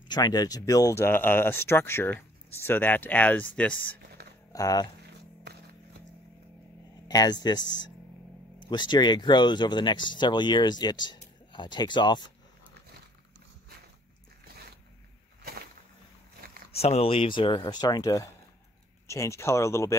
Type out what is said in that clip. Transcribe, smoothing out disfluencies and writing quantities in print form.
Trying to build a structure so that as this wisteria grows over the next several years, it takes off. Some of the leaves are starting to change color a little bit.